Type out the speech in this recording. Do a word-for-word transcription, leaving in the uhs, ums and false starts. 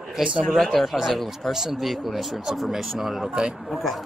Case number right there has everyone's person, vehicle, and insurance information on it, okay? Okay.